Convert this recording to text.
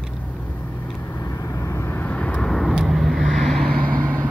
(no speech)